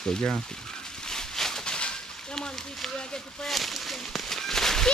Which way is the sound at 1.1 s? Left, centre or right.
Centre.